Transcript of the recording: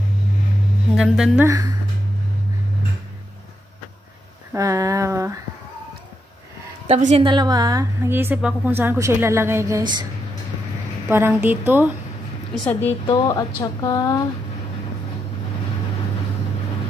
Ang ganda na. Wow. Tapos yung dalawa, nag-iisip ako kung saan ko siya ilalagay, guys. Parang dito, isa dito, at saka